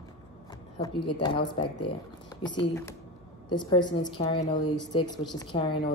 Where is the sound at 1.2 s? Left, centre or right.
Centre.